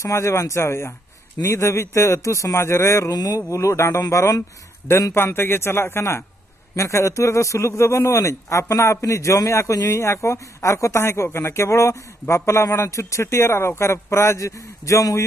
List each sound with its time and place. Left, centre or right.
0.0 s a man's voice: left
5.1 s a man's voice: left
9.9 s speech: left